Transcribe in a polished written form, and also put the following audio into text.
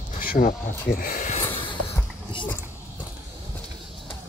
Schöner Park hier. Echt.